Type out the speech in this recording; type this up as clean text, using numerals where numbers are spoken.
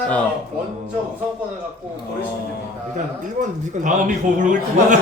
먼저 우선권을 갖고 고르시면 됩니다. 일단 1번 무조건 다음이 고르고.